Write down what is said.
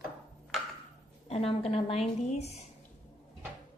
And I'm gonna line these.